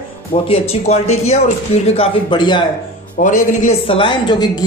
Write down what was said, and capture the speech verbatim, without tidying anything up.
बहुत ही अच्छी क्वालिटी की है और स्पीड भी काफी बढ़िया है। और एक निकली स्लाइम जो कि।